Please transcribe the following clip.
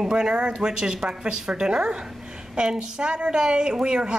Brinner, which is breakfast for dinner. And Saturday we are